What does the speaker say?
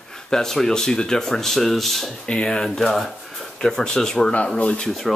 That's where you'll see the differences, and differences we're not really too thrilled.